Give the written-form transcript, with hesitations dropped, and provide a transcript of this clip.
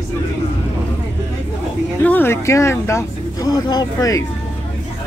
Not again, the hot outbreak.